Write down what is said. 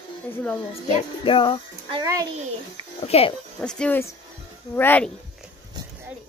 This is almost baby girl. Alrighty. Okay, let's do this. Ready. Ready.